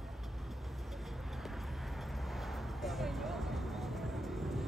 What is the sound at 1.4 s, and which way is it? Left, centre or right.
Vehicle, centre.